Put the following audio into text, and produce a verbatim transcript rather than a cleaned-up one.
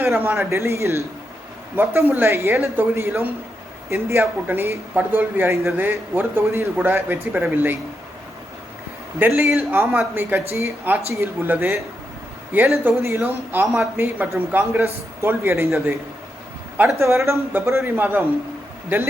நகரமான டெல்லியில் மொத்தமுள்ள ஏழு தொகுதியிலும் இந்தியா கூட்டணி படுதோல்வி அடைந்தது. ஒரு தொகுதியில் கூட வெற்றி பெறவில்லை. டெல்லியில் ஆம் ஆத்மி கட்சி ஆட்சியில் உள்ளது. ஏழு தொகுதியிலும் ஆம் ஆத்மி மற்றும் காங்கிரஸ் தோல்வியடைந்தது. அடுத்த வருடம் பிப்ரவரி மாதம் டெல்லி.